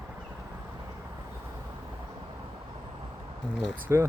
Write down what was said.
Оце.